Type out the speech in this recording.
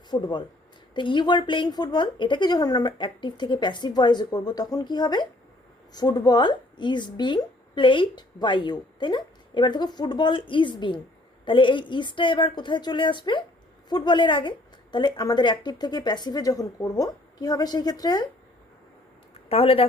Football. তো you are playing football, এটাকে যখন আমরা অ্যাক্টিভ থেকে প্যাসিভ ভয়েসে করব, তখন কি হবে? Football is being played by you, তাই না? এবার দেখো, football is being, তাহলে এই ইজটা এবার কোথায় চলে আসবে? ফুটবলের আগে। তাহলে আমাদের অ্যাক্টিভ থেকে প্যাসিভে যখন করব, কি হবে সেই ক্ষেত্রে? তাহলে দেখো।